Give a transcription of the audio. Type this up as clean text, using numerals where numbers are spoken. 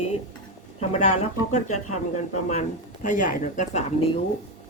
ธรรมดาแล้วเขาก็จะทำกันประมาณถ้าใหญ่หน่อยก็3 นิ้ว